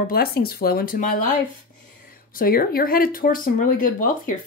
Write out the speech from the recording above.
Blessings flow into my life. So you're headed towards some really good wealth here.